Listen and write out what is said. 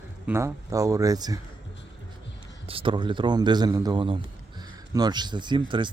На Тауреці з 3-літровим дизельним двигуном. 067 300.